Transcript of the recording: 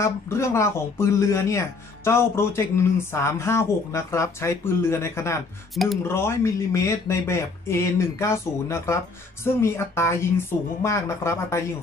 เรื่องราวของปืนเรือเนี่ย เจ้าโปรเจกต์1356 นะครับ ใช้ปืนเรือในขนาด 100 มิลลิเมตรในแบบ A190 นะครับ ซึ่งมีอัตรายิงสูงมากๆนะครับ อัตรายิง